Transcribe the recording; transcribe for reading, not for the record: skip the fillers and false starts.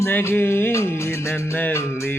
ನಗೆ ನನ್ನಲ್ಲಿ.